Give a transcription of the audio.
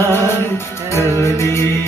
Heavenly.